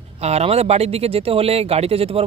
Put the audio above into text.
আর আমাদের বাড়ির দিকে যেতে হলে গাড়িতে যেতে পারবো।